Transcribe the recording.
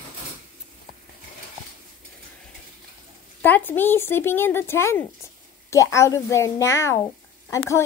That's me sleeping in the tent. Get out of there now. I'm calling.